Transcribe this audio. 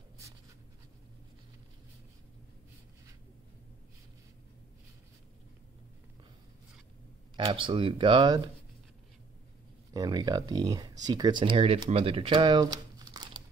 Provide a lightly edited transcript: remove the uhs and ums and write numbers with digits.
Absolute God. And we got the Secrets Inherited from Mother to Child.